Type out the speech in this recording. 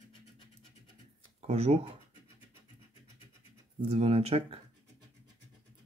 Kożuch. Dzwoneczek.